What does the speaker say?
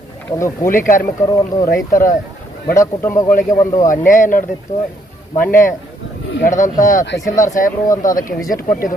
ಒಂದು ಕೂಲಿ ಕಾರ್ಮಿಕರು, ಒಂದು ರೈತರ ಬಡ ಕುಟುಂಬಗಳಿಗೆ ಒಂದು ಅನ್ಯಾಯ ನಡೆದಿತ್ತು. ಮೊನ್ನೆ ನಡೆದಂಥ ತಹಸೀಲ್ದಾರ್ ಸಾಹೇಬರು ಒಂದು ಅದಕ್ಕೆ ವಿಸಿಟ್ ಕೊಟ್ಟಿದ್ರು.